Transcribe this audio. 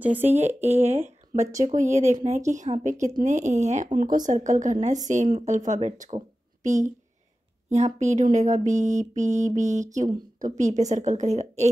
जैसे ये ए है, बच्चे को ये देखना है कि यहाँ पे कितने ए हैं, उनको सर्कल करना है सेम अल्फ़ाबेट्स को। पी, यहाँ P ढूंढेगा, B P B Q, तो पी पे सर्कल करेगा।